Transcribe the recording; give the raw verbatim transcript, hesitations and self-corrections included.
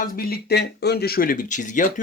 Birlikte önce şöyle bir çizgi atıyoruz.